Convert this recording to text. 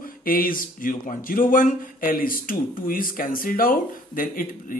A is 0.01, L is 2, 2 is cancelled out, then it